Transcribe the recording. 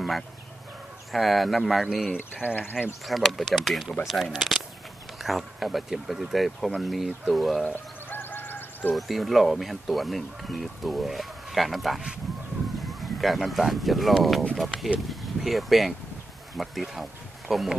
หมัก ถ้าน้ำหมักนี่ ถ้าบ่จ๋ำเป๋นก็บ่ใส่นะ ครับ ถ้าบ่จ๋ำเป๋นจะได้ เพราะมันมีตั๋วตี้ล่อมีหั้นตั๋วนึ่ง คือตั๋วกากน้ำตาล กากน้ำตาลจะล่อประเภทเพลี้ยแป้งมาติดเฮา เพราะหมู่